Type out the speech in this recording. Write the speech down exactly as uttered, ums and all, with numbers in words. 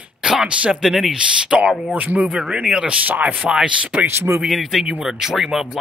concept in any Star Wars movie or any other sci-fi space movie, anything you want to dream of.